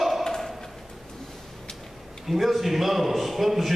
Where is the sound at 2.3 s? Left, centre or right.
Centre.